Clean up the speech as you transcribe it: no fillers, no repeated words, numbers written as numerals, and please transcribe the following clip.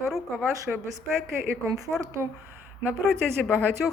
Запорука вашої безпеки і комфорту на протязі багатьох.